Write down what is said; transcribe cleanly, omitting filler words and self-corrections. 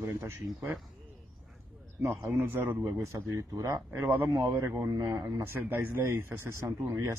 1.35, no, è 1.02 questa addirittura, e lo vado a muovere con una Daisley F61 IS.